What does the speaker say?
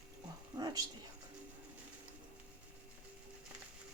О, бачите як.